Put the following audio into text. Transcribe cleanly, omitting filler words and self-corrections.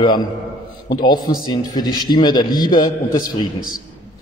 Hören und offen sind für die Stimme der Liebe und des Friedens.